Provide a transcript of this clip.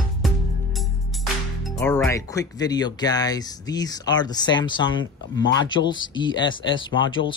All right, quick video, guys. These are the Samsung modules, ESS modules.